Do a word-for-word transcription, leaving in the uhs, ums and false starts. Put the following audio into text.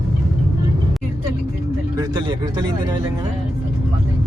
കിഴുത്തള്ളി, കിഴുത്തള്ളി. കിഴുത്തള്ളിയാ? കിഴുത്തള്ളി എന്തിനാ എങ്ങനെ?